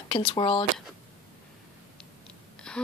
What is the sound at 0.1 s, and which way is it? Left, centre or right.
Speech, centre.